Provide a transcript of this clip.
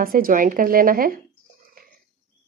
से ज्वाइंट कर लेना है।